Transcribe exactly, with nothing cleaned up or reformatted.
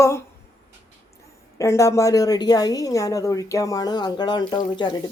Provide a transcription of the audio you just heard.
രണ്ടാം പാല് റെഡിയായി. ഞാനത് ഒഴിക്കാമാണ്. അങ്കളാണ് കേട്ടോ ഒന്ന് ചരടി.